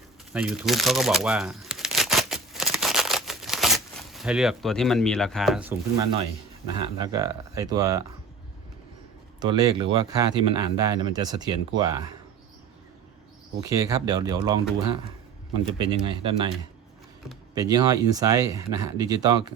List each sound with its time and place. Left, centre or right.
0.3 s crumpling: centre
6.7 s speech: centre
9.4 s speech: centre
13.6 s speech: centre
15.8 s speech: centre
17.5 s speech: centre